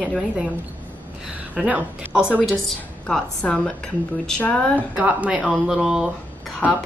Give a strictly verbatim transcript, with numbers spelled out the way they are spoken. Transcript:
Can't do anything. I don't know. Also, we just got some kombucha. Got my own little cup.